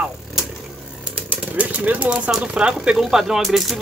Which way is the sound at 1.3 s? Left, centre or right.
Right.